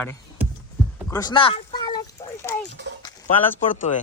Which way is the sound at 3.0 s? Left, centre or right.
Centre.